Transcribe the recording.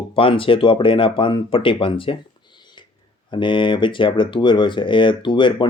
પાન છે તો આપણે એના પાન પટ્ટી પાન છે અને વચ્ચે આપણે તુવેર હોય છે, એ તુવેર પણ.